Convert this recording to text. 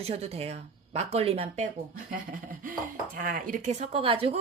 주셔도 돼요. 막걸리만 빼고. 자, 이렇게 섞어가지고.